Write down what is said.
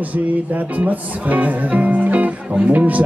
D'atmosphère dans mon.